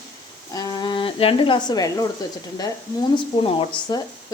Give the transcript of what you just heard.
2 glass വെള്ളം എടുത്ത് വെച്ചിട്ടുണ്ട്. 3 spoon oats.